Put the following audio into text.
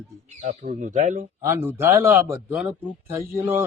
આ પ્રૂફ નોંધાયેલું? આ નોંધાયેલો, આ બધાનો પ્રૂફ થઈ ગયેલો.